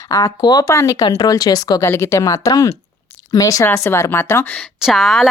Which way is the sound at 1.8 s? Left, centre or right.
Left.